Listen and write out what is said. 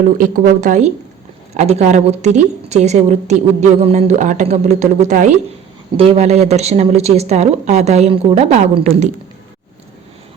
ఎక్కువవుతాయి. అధికార ఒత్తిడి, చేసే వృత్తి ఉద్యోగం నందు ఆటంకములు తొలగుతాయి. దేవాలయ దర్శనములు చేస్తారు. ఆదాయం కూడా బాగుంటుంది.